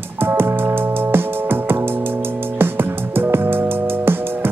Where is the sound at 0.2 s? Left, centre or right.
Right.